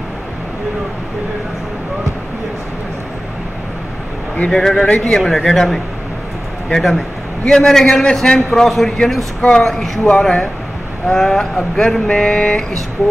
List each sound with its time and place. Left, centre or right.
4.5 s a man's voice: centre
12.1 s a man's voice: centre